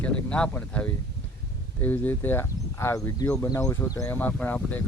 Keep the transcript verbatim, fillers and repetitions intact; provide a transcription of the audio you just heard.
ક્યારેક ના પણ થાવી. તેવી જ રીતે આ વિડીયો બનાવું છું તો એમાં પણ આપણે.